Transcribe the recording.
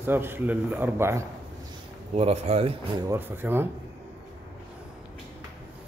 للأربعة غرف هذه غرفة كمان.